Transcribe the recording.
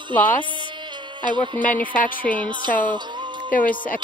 Loss. I work in manufacturing, so there was a